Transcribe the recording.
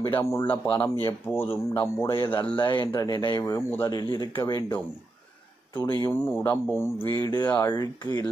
நம்மிடமுள்ள பணம் எப்போதும் நம்முடையதல்ல என்ற நினைவு முதலில் இருக்க வேண்டும். துணியும் உடம்பும் வீடு அழுக்கு.